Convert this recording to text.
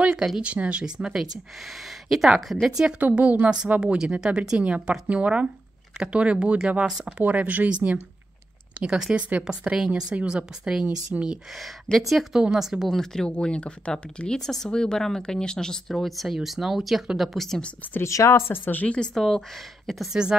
Только личная жизнь. Смотрите. Итак, для тех, кто был у нас свободен, это обретение партнера, который будет для вас опорой в жизни и, как следствие, построение союза, построение семьи. Для тех, кто у нас любовных треугольников, это определиться с выбором и, конечно же, строить союз. Но у тех, кто, допустим, встречался, сожительствовал, это связать.